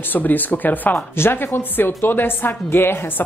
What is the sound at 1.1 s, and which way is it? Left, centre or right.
A woman's voice, left.